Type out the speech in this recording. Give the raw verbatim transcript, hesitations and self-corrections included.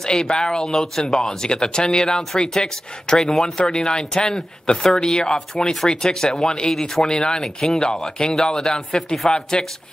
A barrel, notes and bonds. You get the ten-year down three ticks, trading one thirty-nine ten. The thirty-year off twenty-three ticks at one eighty twenty-nine. And King Dollar. King Dollar down fifty-five ticks.